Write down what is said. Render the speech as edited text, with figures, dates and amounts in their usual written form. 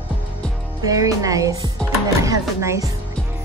Very nice. And then it has a nice